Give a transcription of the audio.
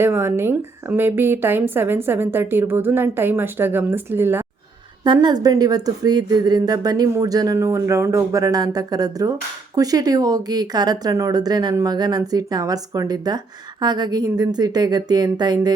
Morning maybe time 7, 7:30 ಇರ್ಬೋದು. ನಾನು time ಅಷ್ಟಾಗಿ ಗಮನಿಸಲಿಲ್ಲ. ನನ್ನ ಹಸ್ಬೆಂಡ್ ಇವತ್ತು ಫ್ರೀ ಇದ್ದಿದ್ದರಿಂದ ಬನ್ನಿ ಮೂರು ಜನನೂ ಒಂದು ರೌಂಡ್ ಹೋಗಿ ಬರೋಣ ಅಂತ ಕರೆದ್ರು. ಖುಷಿಲಿ ಹೋಗಿ ಕಾರ್ ಹತ್ರ ನೋಡಿದ್ರೆ ನನ್ನ ಮಗ ನನ್ನ ಸೀಟ್ನ ಆವರಿಸ್ಕೊಂಡಿದ್ದ. ಹಾಗಾಗಿ ಹಿಂದಿನ ಸೀಟೇ ಗತಿ ಅಂತ ಹಿಂದೆ.